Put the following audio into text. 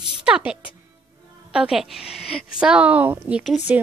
Stop it. Okay, so you can zoom.